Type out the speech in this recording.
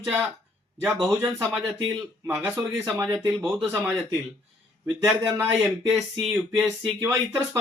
ज्या बहुजन समाजातील, मागासवर्गीय समाजातील, बौद्ध समाजातील विद्यार्थ्यांना MPSC, UPSC किंवा इतर.